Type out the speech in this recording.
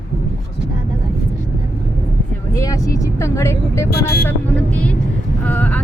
दादा गाडी चालवतात. हे अशी जी तंगडे कुठे पण असतात म्हणून ती.